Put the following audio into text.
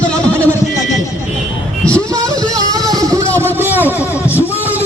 ನಮ್ಮ ಹಣೆ ಬರ್ಬೇಕಾಗಿದೆ. ಸುಮಾರು ದಿನ ಆದರೂ ಕೂಡ ಒಂದು ಸುಮಾರು.